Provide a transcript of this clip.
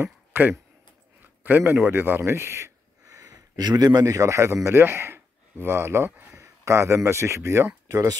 Qqim. Qqim ad nwali iḍarren-ik. Jbed iman-ik ɣer lḥiḍ mliḥ. Voilà. Qeɛɛed ammas-ik bien. Tura.